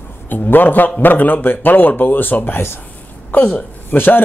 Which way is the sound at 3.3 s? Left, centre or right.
Left.